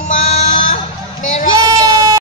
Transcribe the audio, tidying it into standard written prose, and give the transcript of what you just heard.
Merah.